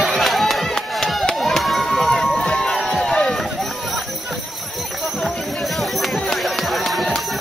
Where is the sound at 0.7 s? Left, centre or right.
Centre.